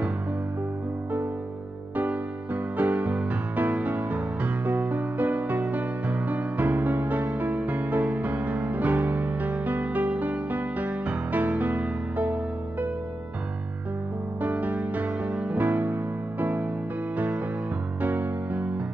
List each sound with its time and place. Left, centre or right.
2.0 s music: right
11.7 s music: centre
14.4 s music: right
18.0 s music: right